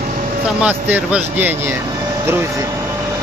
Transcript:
Це мастер вождения, друзі.